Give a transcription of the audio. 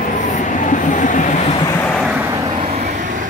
(no speech)